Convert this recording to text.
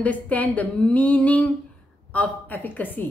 Understand the meaning of efficacy.